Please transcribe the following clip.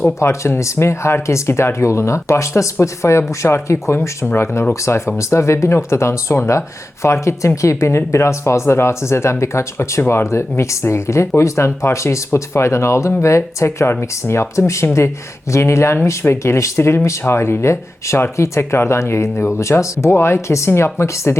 O parçanın ismi Herkes Gider Yoluna. Başta Spotify'a bu şarkıyı koymuştum Ragnarok sayfamızda ve bir noktadan sonra fark ettim ki beni biraz fazla rahatsız eden birkaç açı vardı mix ile ilgili. O yüzden parçayı Spotify'dan aldım ve tekrar mixini yaptım. Şimdi yenilenmiş ve geliştirilmiş haliyle şarkıyı tekrardan yayınlıyor olacağız. Bu ay kesin yapmak istediğim